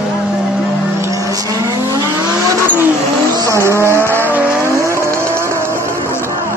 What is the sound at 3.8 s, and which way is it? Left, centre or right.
Vehicle, right.